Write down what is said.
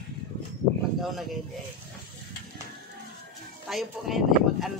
Lagaw na kayo eh. Tayo po ngayon ay mag